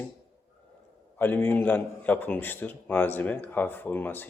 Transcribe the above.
Alüminyumdan yapılmıştır malzeme, hafif olması.